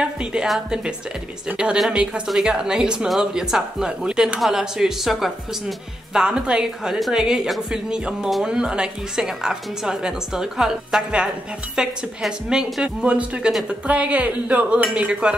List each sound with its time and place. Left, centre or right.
0.0 s a woman's voice: centre